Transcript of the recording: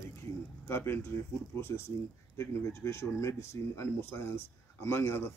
Like carpentry, food processing, technical education, medicine, animal science, among other.